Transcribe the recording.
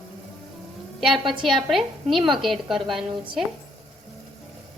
ત્યાર પછી આપણે નિમક એડ કરવાનું છે.